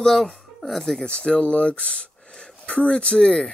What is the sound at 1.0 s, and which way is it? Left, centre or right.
Speech, left.